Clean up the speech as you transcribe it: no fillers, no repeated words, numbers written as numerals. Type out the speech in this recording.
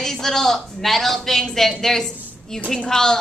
These little metal things that you can call